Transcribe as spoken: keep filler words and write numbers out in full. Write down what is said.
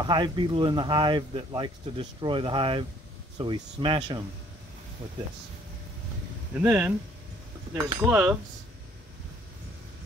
Hive beetle in the hive that likes to destroy the hive, so we smash them with this. And then there's gloves.